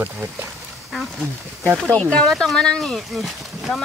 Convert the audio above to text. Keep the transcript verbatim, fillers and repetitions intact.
เอา เจ้าต้ม ผู้ดีเก่าแล้วต้องมานั่งนี่นี่เรามา